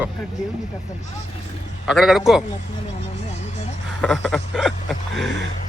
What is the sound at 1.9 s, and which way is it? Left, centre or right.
Speech, centre.